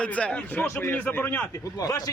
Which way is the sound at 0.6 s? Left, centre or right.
Left.